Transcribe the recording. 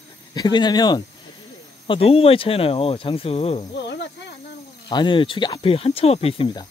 왜 그러냐면 너무 많이 차이 나요, 장수. 뭐 얼마 차이 안 나는 거야. 아니요, 저기 앞에 한참 앞에 있습니다.